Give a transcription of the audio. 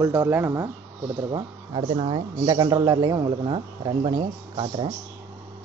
டோரில் நம்ம கொடுத்துருக்கோம். அடுத்து நான் இந்த கண்ட்ரோலர்லேயும் உங்களுக்கு நான் ரன் பண்ணி காட்டுறேன்.